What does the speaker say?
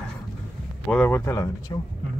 ¿Puedo dar vuelta a la derecha?